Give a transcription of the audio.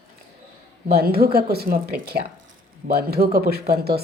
బంధూక కుసుమ ప్రఖ్య, బంధూక పుష్పంతో.